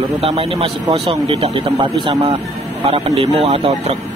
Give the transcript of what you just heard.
Jalur utama ini masih kosong, tidak ditempati sama para pendemo atau truk.